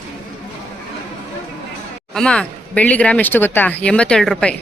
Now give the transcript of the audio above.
ಅಮ್ಮ, ಬೆಳ್ಳಿ ಗ್ರಾಮ್ ಎಷ್ಟು ಗೊತ್ತಾ? 87 ರೂಪಾಯಿ.